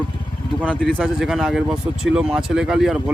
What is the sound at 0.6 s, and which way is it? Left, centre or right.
Speech, centre.